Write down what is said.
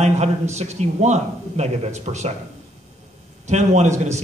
961 megabits per second. 10.1 is going to see